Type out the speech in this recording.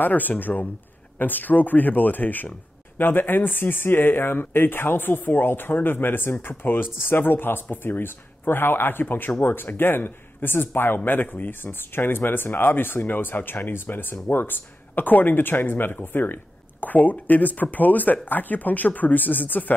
Bladder syndrome, and stroke rehabilitation. Now, the NCCAM, a Council for Alternative Medicine, proposed several possible theories for how acupuncture works. Again, this is biomedically, since Chinese medicine obviously knows how Chinese medicine works, according to Chinese medical theory. Quote, it is proposed that acupuncture produces its effect